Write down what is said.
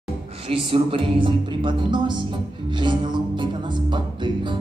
Жизнь сюрпризы преподносит, жизнь лупит нас под дых.